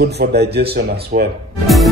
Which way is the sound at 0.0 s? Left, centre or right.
Right.